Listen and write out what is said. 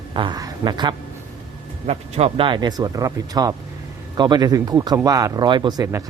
นะครับ รับผิดชอบได้ในส่วนรับผิดชอบ ก็ไม่ได้ถึงพูดคำว่า100%นะครับ